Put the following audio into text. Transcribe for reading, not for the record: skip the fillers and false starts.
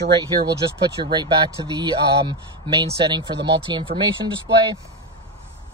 Right here will just put you right back to the main setting for the multi-information display.